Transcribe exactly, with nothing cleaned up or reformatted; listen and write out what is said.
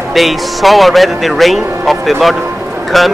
They saw already the reign of the Lord.